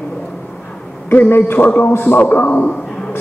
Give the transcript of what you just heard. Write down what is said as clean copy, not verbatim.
Getting their twerk on, smoke on.